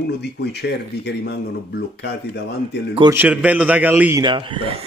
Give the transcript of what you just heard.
Uno di quei cervi che rimangono bloccati davanti alle Col luci. cervello da gallina. Bravo.